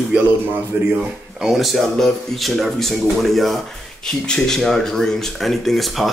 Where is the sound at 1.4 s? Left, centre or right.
Centre.